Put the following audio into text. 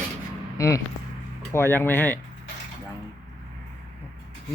อืม พ่อยังไม่ให้ ยัง